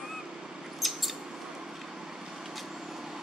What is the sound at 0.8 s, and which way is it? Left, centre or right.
Mouse, centre.